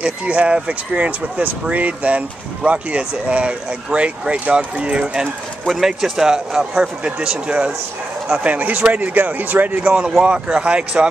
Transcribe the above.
If you have experience with this breed, then Rockie is a great, great dog for you and would make just a perfect addition to his family. He's ready to go. He's ready to go on a walk or a hike, so